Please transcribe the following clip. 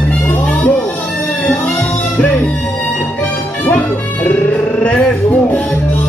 2, 3, 4. Reverso. 1.